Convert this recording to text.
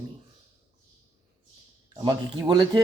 আমাকে কি বলেছে?